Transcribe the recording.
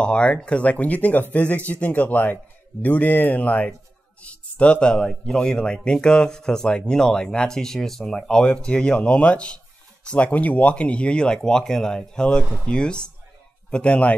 Hard, because like when you think of physics, you think of like Newton and like stuff that like you don't even like think of, because like, you know, like math teachers from like all the way up to here, you don't know much. So like when you walk into here, you like walk in like hella confused. But then like